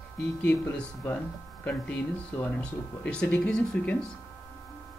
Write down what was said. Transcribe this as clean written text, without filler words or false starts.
Ek plus 1 contains so on and so forth. It's a decreasing sequence.